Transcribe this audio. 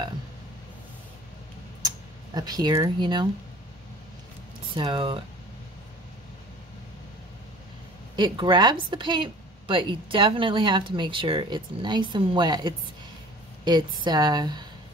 Appear, you know? So it grabs the paint, but you definitely have to make sure it's nice and wet. It's